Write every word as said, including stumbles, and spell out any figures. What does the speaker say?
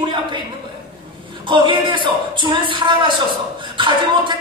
우리 앞에 있는 거예요. 거기에 대해서 주는 사랑하셔서 가지 못했.